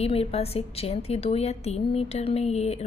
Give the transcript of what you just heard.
मेरे पास एक चेन थी, 2 या 3 मीटर में ये।